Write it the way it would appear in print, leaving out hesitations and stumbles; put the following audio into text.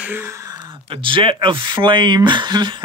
A jet of flame.